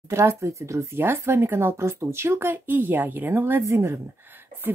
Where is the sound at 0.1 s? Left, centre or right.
Right.